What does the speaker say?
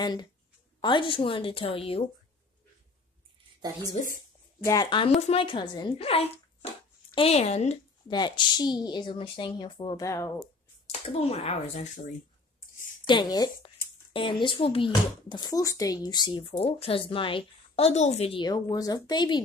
And I just wanted to tell you that I'm with my cousin. Hi. And that she is only staying here for about a couple more hours, actually. Dang it. And this will be the first day you see of her, because my other video was of baby.